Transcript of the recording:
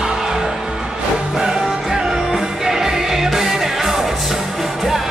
Down the gambling out.